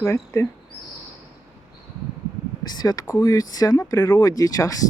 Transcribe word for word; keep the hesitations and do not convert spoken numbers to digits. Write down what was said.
Клети святкуються на природі. Час.